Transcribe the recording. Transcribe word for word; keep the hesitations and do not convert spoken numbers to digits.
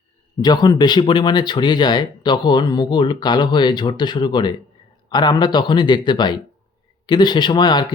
যখন বেশি পরিমাণে ছড়িয়ে যায় তখন মুকুল কালো হয়ে ঝরতে শুরু করে, আর আমরা তখনই দেখতে পাই, কিন্তু সে সময় আর।